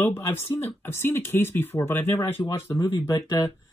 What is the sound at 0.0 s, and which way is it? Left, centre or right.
Speech, left.